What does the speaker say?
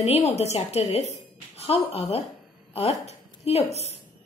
The name of the chapter is How Our Earth Looks.